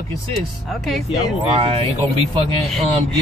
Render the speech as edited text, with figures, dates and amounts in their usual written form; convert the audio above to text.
Fucking sis. Okay, sis. I ain't gonna be fucking.